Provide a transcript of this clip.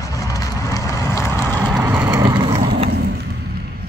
(no speech)